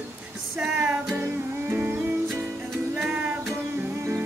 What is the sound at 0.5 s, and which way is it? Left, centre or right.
Music, centre.